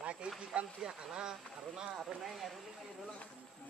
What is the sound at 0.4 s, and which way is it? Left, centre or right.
Speech, right.